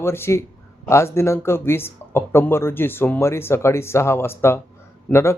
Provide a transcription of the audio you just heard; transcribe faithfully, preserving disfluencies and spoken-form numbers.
वर्षी आज दिनांक वीस ऑक्टोबर रोजी सोमवारी सकाळी सहा वाजता नरक.